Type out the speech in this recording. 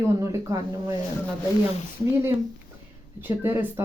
Районну лікарню ми надаємо в Смілі 400.